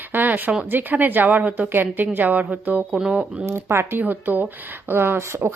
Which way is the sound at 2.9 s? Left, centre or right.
Centre.